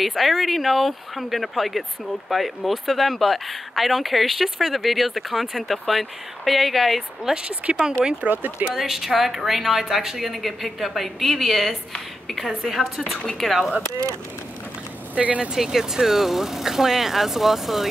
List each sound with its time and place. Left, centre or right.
0.0 s speech: centre
7.4 s speech: right
8.3 s speech: right
8.7 s speech: centre
15.1 s speech: right
15.5 s speech: centre